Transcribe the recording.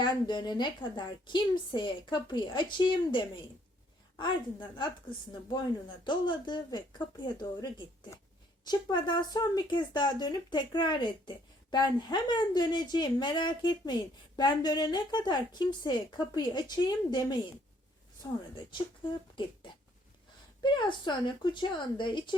Ben dönene kadar kimseye kapıyı açayım demeyin. Ardından atkısını boynuna doladı ve kapıya doğru gitti. Çıkmadan son bir kez daha dönüp tekrar etti. Ben hemen döneceğim, merak etmeyin. Ben dönene kadar kimseye kapıyı açayım demeyin. Sonra da çıkıp gitti. Biraz sonra kucağında içi